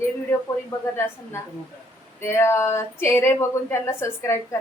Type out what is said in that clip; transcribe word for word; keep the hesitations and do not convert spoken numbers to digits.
जे व्हिडिओ कोणी बघत असेल ना, ते अं, चेहरे बघून त्यांना सबस्क्राईब करा.